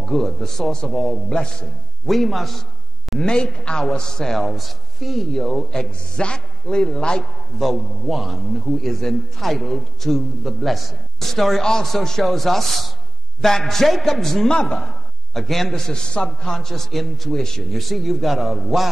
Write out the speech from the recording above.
Good, the source of all blessing. We must make ourselves feel exactly like the one who is entitled to the blessing. The story also shows us that Jacob's mother, again, this is subconscious intuition. You see, you've got a